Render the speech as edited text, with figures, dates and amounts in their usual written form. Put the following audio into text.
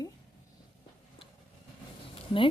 Next.